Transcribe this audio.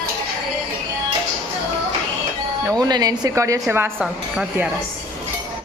ને હું ને નેન્સી કરીએ છે વાસણ અત્યારે.